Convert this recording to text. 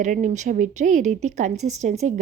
2 ನಿಮಿಷ ಬಿಟ್ಟರೆ ಈ ರೀತಿ ಕನ್ಸಿಸ್ಟೆನ್ಸಿ.